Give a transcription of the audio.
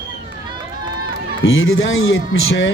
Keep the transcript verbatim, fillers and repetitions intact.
yediden yetmişe.